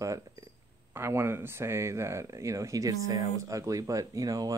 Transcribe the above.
But I want to say that, you know, he did say I was ugly, but you know what?